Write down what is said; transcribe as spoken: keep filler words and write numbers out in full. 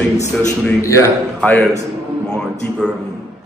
Still shooting Yeah. higher, more deeper.